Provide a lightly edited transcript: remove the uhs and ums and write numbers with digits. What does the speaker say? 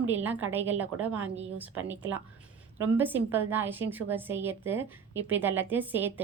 அப்படி இல்லைனா கடைகளில் கூட வாங்கி யூஸ் பண்ணிக்கலாம். ரொம்ப சிம்பிள் தான் ஐசிங் சுகர் செய்யறது. இப்போ இதெல்லாத்தையும் சேர்த்து.